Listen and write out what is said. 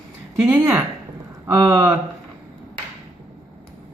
ทีนี้เนี่ย